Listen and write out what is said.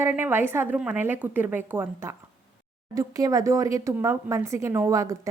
ವಯಸ್ಸಾದರೂ ಮನೇಲೇ ಕೂತಿರಬೇಕು ಅಂತ. ಅದಕ್ಕೆ ವಧು ಅವರಿಗೆ ತುಂಬ ಮನಸ್ಸಿಗೆ ನೋವಾಗುತ್ತೆ.